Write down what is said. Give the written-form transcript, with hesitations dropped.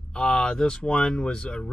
This one was a